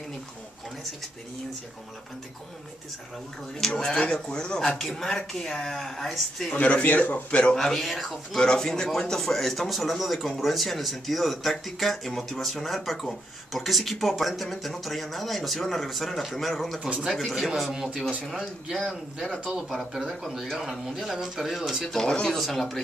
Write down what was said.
Técnico con esa experiencia como Lapuente, ¿cómo metes a Raúl Rodrigo Lara? Yo estoy de acuerdo. A que marque a este Pero a Bierhoff. No, pero a fin de cuentas estamos hablando de congruencia en el sentido de táctica y motivacional, Paco. Porque ese equipo aparentemente no traía nada y nos iban a regresar en la primera ronda con el grupo que Pues táctica y traíamos. motivacional ya era todo para perder cuando llegaron al Mundial. Habían perdido de 7 Todos. partidos en la